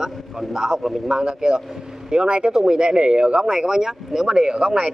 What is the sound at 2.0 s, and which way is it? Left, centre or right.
Speech, right.